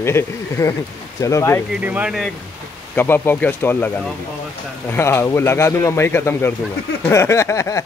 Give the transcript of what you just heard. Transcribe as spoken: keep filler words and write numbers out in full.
चलो. भाई की डिमांड है. कबाब पाव का स्टॉल लगाने की. हाँ, वो लगा दूंगा, मैं ही खत्म कर दूंगा.